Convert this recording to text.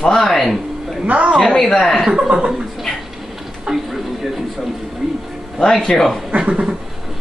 Fine. No! Give me that. Sigrid will get you something to eat. Thank you.